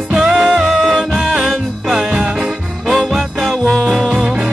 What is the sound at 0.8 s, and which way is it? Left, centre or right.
Music, centre.